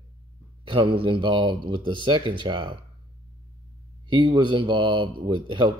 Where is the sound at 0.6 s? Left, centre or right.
Right.